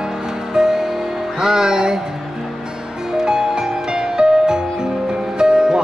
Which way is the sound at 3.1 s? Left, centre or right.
Right.